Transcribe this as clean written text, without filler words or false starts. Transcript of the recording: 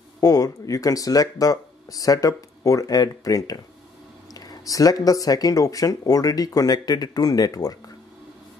Or you can select the setup or add printer. Select the second option, already connected to network.